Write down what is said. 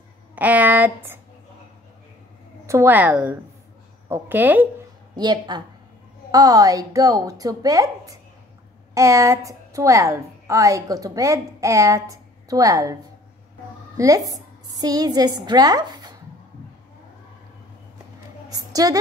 At 12. Okay, يبقى I go to bed at 12. I go to bed at 12. Let's see this graph. Student.